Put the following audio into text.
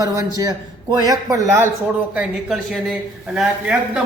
One છે. કોઈ એક પણ લાલ છોડવો કાંઈ નીકળશે નહીં અને આ એકદમ.